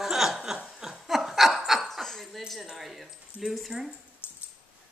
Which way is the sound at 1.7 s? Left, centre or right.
Centre.